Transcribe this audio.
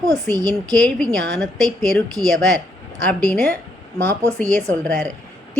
ம.பொ.சியின் கேள்வி ஞானத்தை பெருக்கியவர் அப்படின்னு ம.பொ.சியே சொல்கிறாரு.